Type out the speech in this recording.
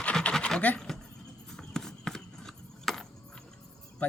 Okay.